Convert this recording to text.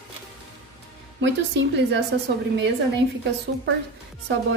Muito simples essa sobremesa, né? Fica super saborosa.